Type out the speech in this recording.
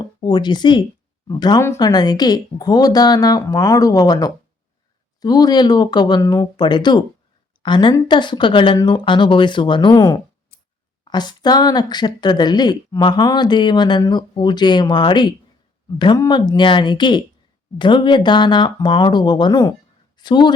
ಪೂಜಿಸಿ ಬ್ರಾಹ್ಮಣನಿಗೆ ಗೋದಾನ ಮಾಡುವವನು ಸೂರ್ಯಲೋಕವನ್ನು ಪಡೆದು ಅನಂತ ಸುಖಗಳನ್ನು ಅನುಭವಿಸುವನು. ಹಸ್ತ ನಕ್ಷತ್ರದಲ್ಲಿ ಮಹಾದೇವನನ್ನು ಪೂಜೆ ಮಾಡಿ ಬ್ರಹ್ಮಜ್ಞಾನಿಗೆ ದ್ರವ್ಯದಾನ ಮಾಡುವವನು. ಸೂರ್ಯ.